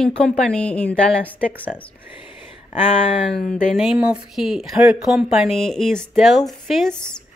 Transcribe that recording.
Company in Dallas, Texas. And the name of her company is Delphis.